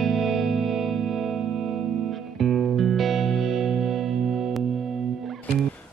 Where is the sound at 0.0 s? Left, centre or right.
Centre.